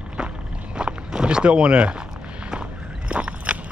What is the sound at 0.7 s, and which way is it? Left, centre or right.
Walk, right.